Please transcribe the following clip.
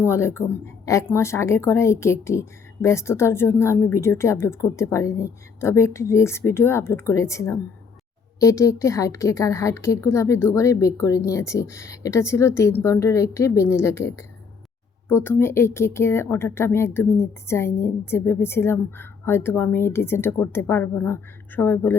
আলাইকুম। এক মাস আগে করা এই কেকটি ব্যস্ততার জন্য আমি ভিডিওটি আপলোড করতে পারিনি, তবে একটি reels video upload করেছিলাম। এটি একটি হাইট কেক, আর হাইট কেকগুলো আমি দুবারই বেক করে নিয়েছি। এটা ছিল 3 পাউন্ডের একটি ভ্যানিলা কেক। প্রথমে এই কেকের অর্ডারটা আমি একদমই নিতে চাইনি, যে ভেবেছিলাম হয়তো আমি এই ডিজাইনটা করতে পারবো না। সবাই বলে।